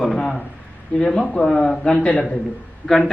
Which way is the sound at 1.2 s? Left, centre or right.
Left.